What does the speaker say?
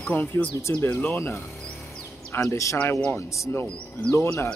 Confused between the loner and the shy ones. No, loner.